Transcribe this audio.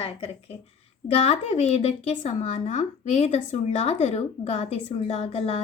करके। ಗಾದೆ ವೇದಕ್ಕೆ ಸಮಾನ, ವೇದ ಸುಳ್ಳಾದರೂ ಗಾದೆ ಸುಳ್ಳಾಗಲಾರ.